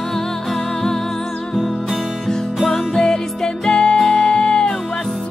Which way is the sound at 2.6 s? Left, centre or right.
Centre.